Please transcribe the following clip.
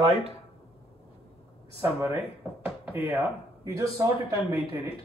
Right subarray AR. You just sort it and maintain it.